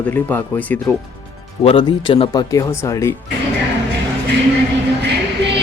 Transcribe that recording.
ಭಾಗವಹಿಸಿದರು. ವರದಿ ಚನ್ನಪ್ಪ ಕೆ ಹೊಸಹಳ್ಳಿ.